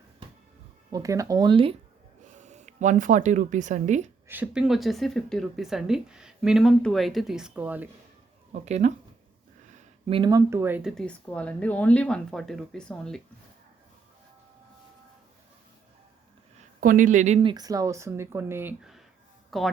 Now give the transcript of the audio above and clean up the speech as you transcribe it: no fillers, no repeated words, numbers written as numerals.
ఓకేనా? Only 140 rupees అండి. Shipping వచ్చేసి 50 రూపీస్ అండి. మినిమం 2 అయితే తీసుకోవాలి. ఓకేనా? మినిమం 2 అయితే తీసుకోవాలండి. Only 140 rupees only. కొన్ని లెనిన్ మిక్స్లా వస్తుంది, కొన్ని.